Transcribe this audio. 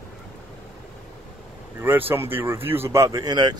You read some of the reviews about the NX.